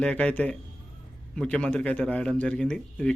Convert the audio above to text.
లేఖ అయితే ముఖ్యమంత్రికి అయితే రాయడం జరిగింది.